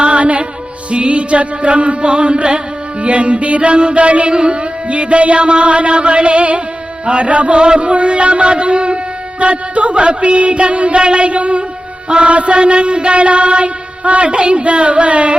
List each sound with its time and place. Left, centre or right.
0.0 s music: right